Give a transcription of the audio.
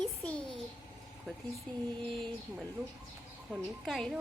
ที่สี่ ขวดที่สี่เหมือนลูกขนไก่เลย